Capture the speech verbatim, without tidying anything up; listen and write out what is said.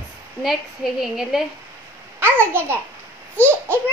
Next hei hi ngele. Alligator. See,